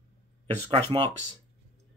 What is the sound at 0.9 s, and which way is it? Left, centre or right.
Speech, right.